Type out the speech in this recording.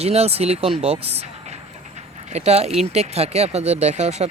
Original silicon box, এটা intact থাকে। আপনাদের দেখানোর।